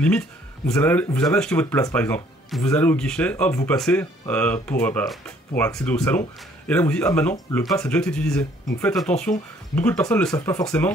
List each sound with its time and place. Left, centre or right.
0.0 s speech: centre